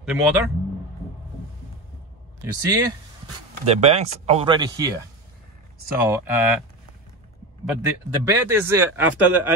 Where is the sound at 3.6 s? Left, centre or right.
Centre.